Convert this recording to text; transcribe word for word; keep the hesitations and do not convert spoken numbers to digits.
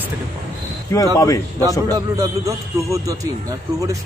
থেকে পাবে। কিভাবে পাবে দর্শকরা? W W W dot Prohor dot in. R প্রহরের।